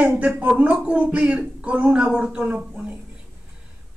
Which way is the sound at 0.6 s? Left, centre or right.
Right.